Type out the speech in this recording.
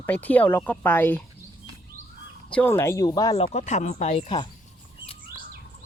ไปเที่ยวเราก็ไป ช่วงไหนอยู่บ้านเราก็ทำไปค่ะ